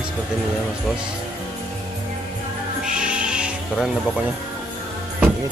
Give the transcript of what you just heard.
Seperti ini ya Mas Bos. Keren deh pokoknya. Ini.